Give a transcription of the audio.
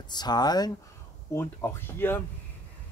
Zahlen. Und auch hier.